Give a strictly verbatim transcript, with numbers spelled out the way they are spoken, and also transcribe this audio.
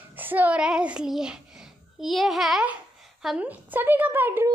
सो रहा है इसलिए। ये है हम सभी का बेडरूम।